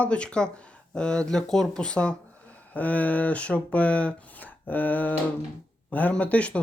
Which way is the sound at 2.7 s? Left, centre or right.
Left.